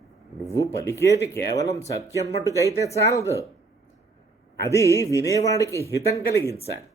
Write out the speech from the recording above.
నువ్వు పలికేది కేవలం సత్యం మటుకైతే చాలదు, అది వినేవాడికి హితం కలిగించాలి.